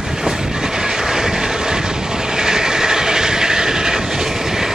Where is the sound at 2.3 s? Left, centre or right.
Centre.